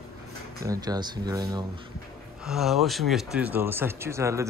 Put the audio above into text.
Yəni gəlsin görək nə olur. Hə, o şimdi 700 dollar, 850.